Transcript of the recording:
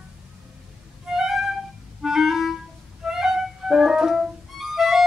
(no speech)